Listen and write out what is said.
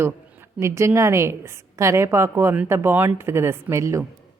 నిజంగానే కరేపాకు అంత బాగుంటుంది కదా స్మెల్.